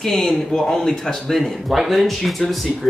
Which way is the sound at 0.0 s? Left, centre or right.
Centre.